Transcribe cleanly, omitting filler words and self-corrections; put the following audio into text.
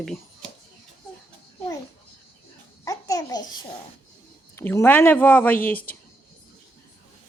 Ой, а тебе що? І в мене вава є.